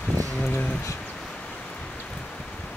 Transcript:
Oh my gosh.